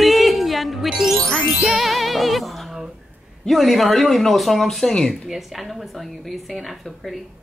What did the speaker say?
And witty and gay. You ain't even heard. You don't even know what song I'm singing. Yes, I know what song you singing. I Feel Pretty.